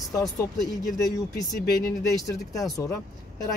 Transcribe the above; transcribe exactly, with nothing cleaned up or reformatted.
Start stop'la ilgili de U P C beynini değiştirdikten sonra herhangi